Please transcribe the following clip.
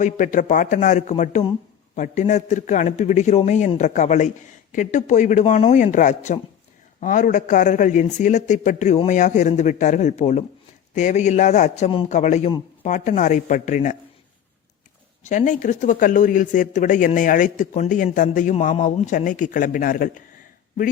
பெற்ற பாட்டனாருக்கு மட்டும் பட்டினத்திற்கு அனுப்பிவிடுகிறோமே என்ற கவலை, கெட்டுப் போய்விடுவானோ என்ற அச்சம். ஆருடக்காரர்கள் என் சீலத்தை பற்றி ஊமையாக இருந்து விட்டார்கள் போலும். தேவையில்லாத அச்சமும் கவலையும் பாட்டனாரை பற்றின. சென்னை கிறிஸ்துவ கல்லூரியில் சேர்த்துவிட என்னை அழைத்து கொண்டு என் தந்தையும் மாமாவும் சென்னைக்கு கிளம்பினார்கள்.